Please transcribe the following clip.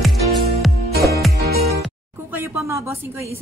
Kung kayo pa mga bossing ko ay isa